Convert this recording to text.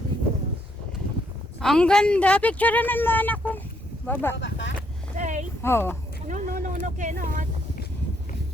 Ang ganda. Picture naman mo, anak ko. Baba. Hey. Oo. No, cannot.